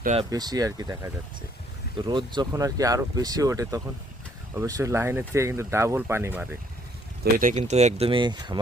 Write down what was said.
বেশি আর কি দেখা যাচ্ছে। তো রোদ যখন আর কি আরও বেশি ওঠে তখন অবশ্যই লাইনের থেকে কিন্তু ডাবল পানি মারে। তো এটা কিন্তু একদমই।